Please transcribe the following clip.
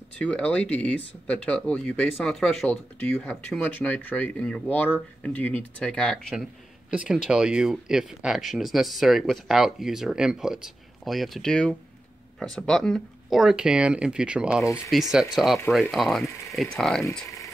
Two LEDs that tell you based on a threshold, do you have too much nitrate in your water and do you need to take action? This can tell you if action is necessary without user input. All you have to do, press a button, or it can, in future models, be set to operate on a timed